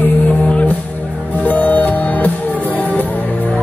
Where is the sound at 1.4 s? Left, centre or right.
Left.